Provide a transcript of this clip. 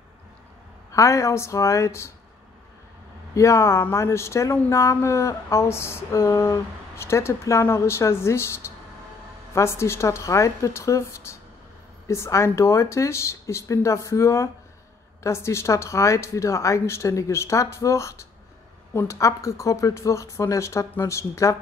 Hi aus Rheydt. Ja, meine Stellungnahme aus städteplanerischer Sicht, was die Stadt Rheydt betrifft, ist eindeutig. Ich bin dafür, dass die Stadt Rheydt wieder eigenständige Stadt wird und abgekoppelt wird von der Stadt Mönchengladbach.